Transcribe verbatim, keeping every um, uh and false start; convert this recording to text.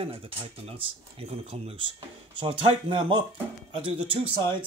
Now the tightening nuts ain't gonna come loose. So I'll tighten them up. I'll do the two sides.